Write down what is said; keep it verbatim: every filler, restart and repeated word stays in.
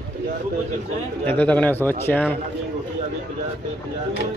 इधर तकने सो चैन।